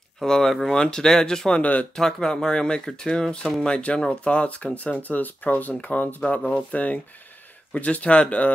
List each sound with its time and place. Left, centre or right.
0.2 s speech: centre
1.6 s speech: left
2.0 s speech: centre; by 8.5 s left